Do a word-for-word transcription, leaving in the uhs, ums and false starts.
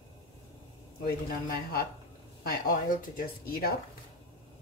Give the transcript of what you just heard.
Waiting on my hot, my oil to just heat up.